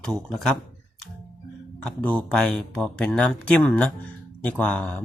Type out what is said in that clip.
ถูกนะครับ ครับดูไปพอเป็นน้ำจิ้มนะดีกว่า